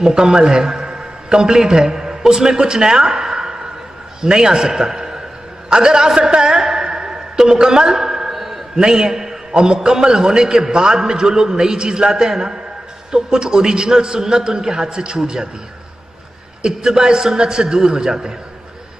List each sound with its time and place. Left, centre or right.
0.0 s a man's voice: right
0.7 s a sound: centre
1.7 s a man's voice: right
4.9 s a sound: right
5.7 s a man's voice: right
6.6 s a sound: centre
8.7 s a man's voice: right
9.5 s a man's voice: right
16.6 s a man's voice: right